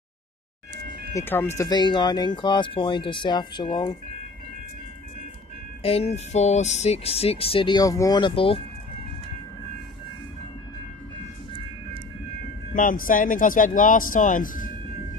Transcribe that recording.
Here comes the V-Line N-Class point to South Geelong. N466 City of Warrnambool. Mum, same N-Class we had last time.